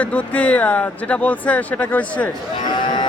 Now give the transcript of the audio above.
দুধ কি যেটা বলছে সেটা কি হচ্ছে?